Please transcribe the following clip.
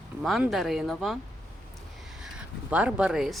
Мандаринова, Барбарис.